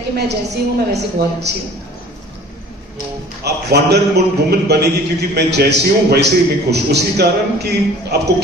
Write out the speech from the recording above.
कि मैं जैसी हूँ मैं वैसी बहुत अच्छी हूँ। तो आप वंडर वुमन बनेगी क्योंकि मैं जैसी हूँ वैसे ही मैं खुश, उसी कारण कि आपको।